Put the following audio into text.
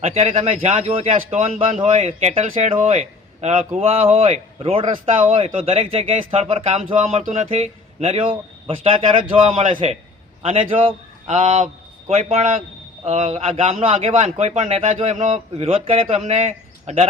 અત્યારે તમે જ્યાં જુઓ ત્યાં સ્ટોન બંધ હોય, કેટલ શેડ હોય, કૂવા હોય, રોડ રસ્તા હોય, તો દરેક જગ્યાએ સ્થળ પર કામ જોવા મળતું નથી. નર્યો ભ્રષ્ટાચાર જ જોવા મળે છે. અને જો કોઈ પણ આ ગામનો આગેવાન, કોઈ પણ નેતા જો એમનો વિરોધ કરે તો એમને ડરા.